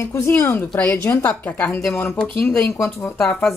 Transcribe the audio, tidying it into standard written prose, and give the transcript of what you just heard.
cozinhando, pra ir adiantar, porque a carne demora um pouquinho, daí enquanto tá fazendo.